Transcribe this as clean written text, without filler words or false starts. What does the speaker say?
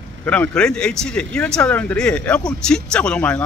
그다음에 그랜저 HG 이런 차량들이 에어컨 진짜 고장 많이.